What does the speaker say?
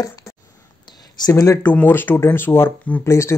Similar, two more students who are placed in